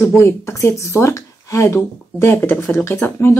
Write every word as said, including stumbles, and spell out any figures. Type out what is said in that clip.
البويض، الطاكسيات الزرق، هادو دابا دابا في هاد الوقيته ما عندهم.